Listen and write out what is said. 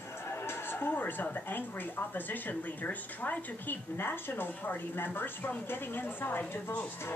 Scores of angry opposition leaders tried to keep National Party members from getting inside to vote.